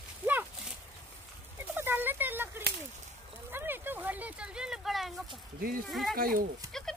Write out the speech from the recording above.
ले ये तो धर लेते लकड़ी में। अब नहीं तो घर ले चल जो ले बढ़ाएंगे। जी सूख का ही हो।